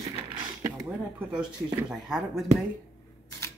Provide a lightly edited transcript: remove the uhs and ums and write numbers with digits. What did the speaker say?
Now, where did I put those teaspoons? I had it with me.